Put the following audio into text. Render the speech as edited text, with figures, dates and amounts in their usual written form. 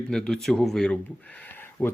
До цього виробу. От.